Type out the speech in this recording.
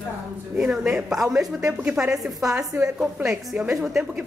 Né? Ao mesmo tempo que parece fácil, é complexo. E ao mesmo tempo que